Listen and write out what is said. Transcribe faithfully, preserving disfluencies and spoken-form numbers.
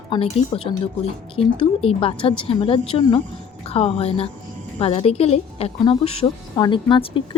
অনেকেই পছন্দ করি, কিন্তু এই বাছার ঝামেলার জন্য খাওয়া হয় না। বাজারে গেলে এখন অবশ্য অনেক মাছ বিক্রি।